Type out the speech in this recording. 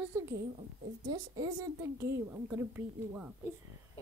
This is the game. If this isn't the game, I'm gonna beat you up.